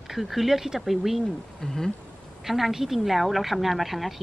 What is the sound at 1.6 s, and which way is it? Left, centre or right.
Speech, centre.